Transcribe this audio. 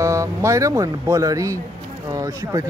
Mai rămân bălării și pe